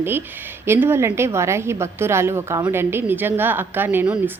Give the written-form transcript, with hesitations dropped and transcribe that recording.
ఎందువల్లంటే వారాహి భక్తురాలు ఒక ఆవిడండి. నిజంగా అక్క నేను.